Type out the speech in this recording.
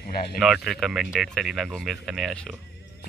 Not recommended Selena Gomez का नया show.